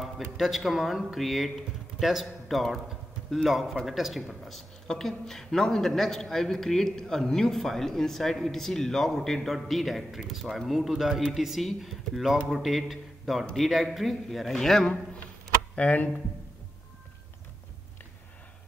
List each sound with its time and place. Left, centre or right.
0.4 s a man's voice: centre
15.7 s speech: left